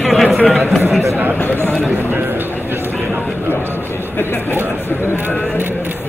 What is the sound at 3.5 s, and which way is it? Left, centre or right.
Speech, left.